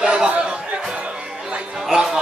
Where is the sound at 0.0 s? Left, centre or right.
Right.